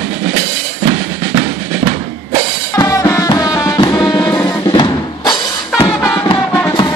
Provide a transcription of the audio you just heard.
(no speech)